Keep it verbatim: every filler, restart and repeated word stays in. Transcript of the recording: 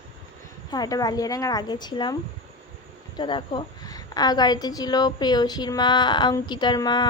হ্যাঁ, এটা বালিয়াডাঙ্গার আগে ছিলাম। তো দেখো, গাড়িতে ছিল প্রেয়সীর মা, অঙ্কিতার মা।